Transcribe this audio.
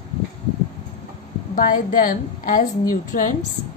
by them as nutrients.